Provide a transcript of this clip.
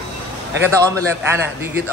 I got the omelette, Anna. Do you get